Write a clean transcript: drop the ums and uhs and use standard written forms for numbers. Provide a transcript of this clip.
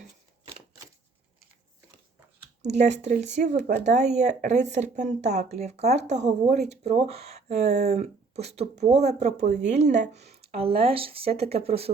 Для стрільців випадає рицар Пентаклів. Карта говорить про поступове, про повільне, але ж все-таки просування.